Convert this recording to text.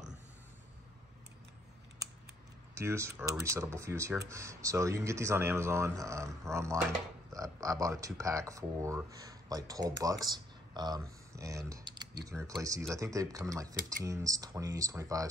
Fuse or resettable fuse here. So you can get these on Amazon or online. I bought a 2-pack for like 12 bucks, and you can replace these. I think they come in like 15s, 20s, 25s.